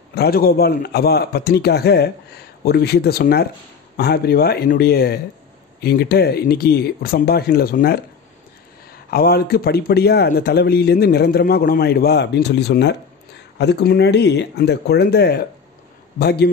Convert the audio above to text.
ராஜகோபாலன் அவ பத்னிக்காக ஒரு விஷயத்த சொன்னார் மகாபெரியவா. என்கிட்ட இன்னைக்கு ஒரு சம்பாஷணையில் சொன்னார். அவளுக்கு படிப்படியாக அந்த தலைவலியிலேருந்து நிரந்தரமாக குணமாயிடுவா அப்படின்னு சொல்லி சொன்னார். அதுக்கு முன்னாடி அந்த குழந்தை பாக்கியம்.